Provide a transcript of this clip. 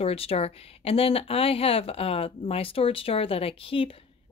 Storage jar. And then I have my storage jar that I keep.